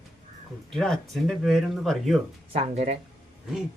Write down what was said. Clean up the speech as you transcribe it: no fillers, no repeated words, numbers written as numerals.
കുട്ടിയുടെ അച്ഛന്റെ പേരൊന്ന് പറയോ? ശങ്കരൻ. ഏ?